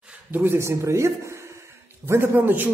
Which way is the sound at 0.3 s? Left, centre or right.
Right.